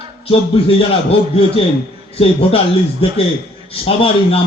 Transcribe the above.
24-এ যারা ভোট দিয়েছেন সেই ভোটার লিস্ট দেখে সবারই নাম।